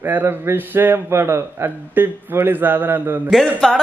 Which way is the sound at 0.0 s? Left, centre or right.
Right.